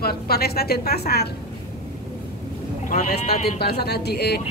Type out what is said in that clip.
Polresta Denpasar. Polresta Denpasar adike.